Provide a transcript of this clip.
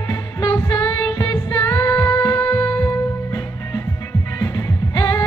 Màu xanh tươi sáng.